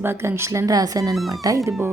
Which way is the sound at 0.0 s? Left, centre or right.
Right.